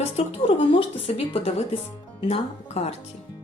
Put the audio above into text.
Інфраструктуру ви можете собі подивитись на карті.